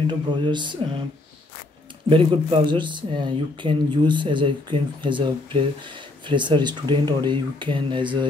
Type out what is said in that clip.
Of browsers, very good browsers you can use as a fresher student, or you can as a